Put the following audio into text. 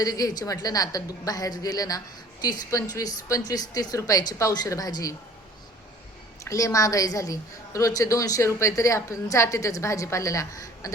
जरी घ्यायची म्हटलं ना, आता बाहेर गेलं ना, 30, 25, 25-30 रुपयाची पावशेर भाजी. लय महागाई झाली. रोजचे 200 रुपये तरी आपण जाते त्याच भाजीपाल्याला. आणि.